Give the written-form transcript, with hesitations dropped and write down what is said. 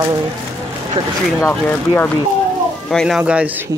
Halloween trick-or-treating out here, BRB. Right now, guys, you